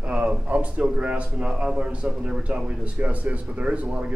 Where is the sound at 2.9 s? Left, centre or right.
Right.